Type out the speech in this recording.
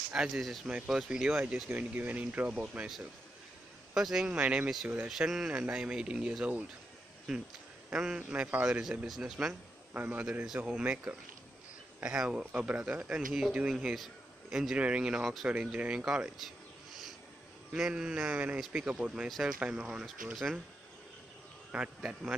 As this is my first video, I just going to give an intro about myself. First thing, my name is Sivadarshan and I am 18 years old. And my father is a businessman. My mother is a homemaker. I have a brother and he is doing his engineering in Oxford Engineering College. Then when I speak about myself, I'm a honest person. Not that much.